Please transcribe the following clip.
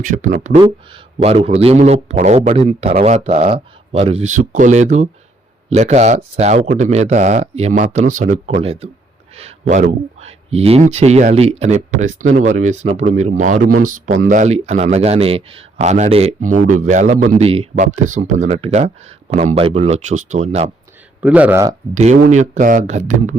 చెప్పినప్పుడు వారు హృదయంలో పొడవబడిన తర్వాత వారు విసుక్కోలేదు, లేక సేవకుడి మీద ఏమాత్రం సణుక్కోలేదు. వారు ఏం చేయాలి అనే ప్రశ్నను వారు వేసినప్పుడు మీరు మారు మనసు పొందాలి అని అనగానే ఆనాడే 3000 మంది బాప్తిసం పొందినట్టుగా మనం బైబిల్లో చూస్తూ ఉన్నాం. ప్రియులారా, దేవుని యొక్క గద్దింపు.